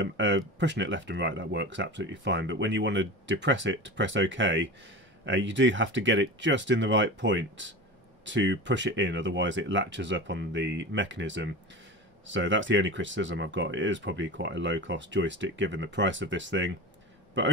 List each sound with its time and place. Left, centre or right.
0.0 s speech: right